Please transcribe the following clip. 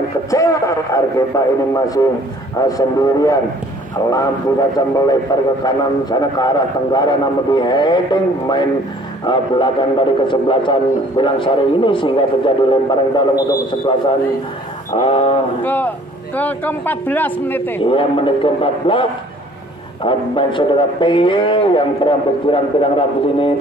Kecil Argepa ini masih sendirian. Lampu saja melebar ke kanan sana ke arah tenggara, namun di heading main belakang dari kesebelasan Pilangsari ini sehingga terjadi lemparan dalam untuk kesebelasan Ke 14 menit. Iya, menit ke-14. Pemain saudara PY yang berambut pirang-pirang rambut ini.